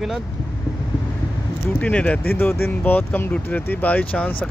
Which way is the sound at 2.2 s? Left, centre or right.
Left.